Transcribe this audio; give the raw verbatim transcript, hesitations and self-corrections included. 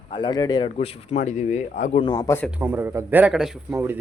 Already ಎರಡು ಗೂಡು shift ಮಾಡಿದ್ದೀವಿ. ಆ ಗೂಡನ್ನ ವಾಪಸ್ ಎತ್ಕೊಂಬರ್ಬೇಕು, ಅದು ಬೇರೆ ಕಡೆ ಶಿಫ್ಟ್ ಮಾಡಿಬಿಟ್ಟಿದ್ದೀವಿ.